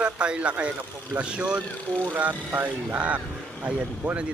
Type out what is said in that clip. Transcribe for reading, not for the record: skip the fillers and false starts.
Tarlac. Ayan, ang poblasyon Pura Tarlac. Ayan po, nandito.